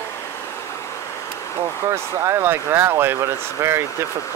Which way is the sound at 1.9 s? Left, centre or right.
Right.